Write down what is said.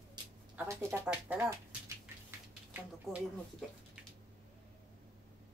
合わせたかったら今度こういう向きで。